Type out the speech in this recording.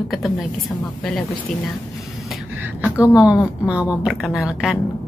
Ketemu lagi sama aku, Eli Agustina. Aku mau memperkenalkan.